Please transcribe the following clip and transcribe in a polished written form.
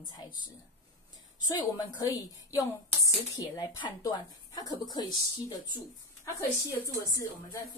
材质，所以我们可以用磁铁来判断它可不可以吸得住。它可以吸得住的是我们在。